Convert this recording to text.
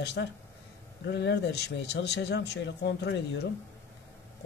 Arkadaşlar. Rölelere de erişmeye çalışacağım. Şöyle kontrol ediyorum.